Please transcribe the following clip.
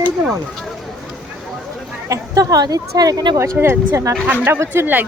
এত হাওয়া দিচ্ছে আর এখানে বসা যাচ্ছে না, ঠান্ডা প্রচুর লাগছে।